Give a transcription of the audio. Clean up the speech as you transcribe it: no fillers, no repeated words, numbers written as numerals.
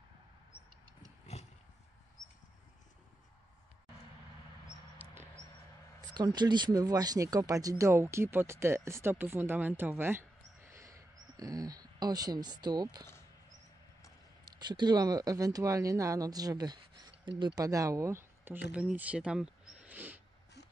Skończyliśmy właśnie kopać dołki pod te stopy fundamentowe. 8 stóp. Przykryłam ewentualnie na noc, żeby jakby padało, to żeby nic się tam